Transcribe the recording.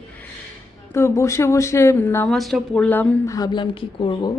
তো বসে বসে নামাজটা পড়লাম, ভাবলাম কি করব।